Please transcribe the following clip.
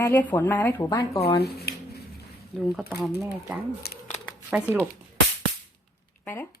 ม่เรียกฝนมาไม่ถูบ้านก่อน ยุงก็ตอมแม่จัง ไปสิลูก ไปแล้ว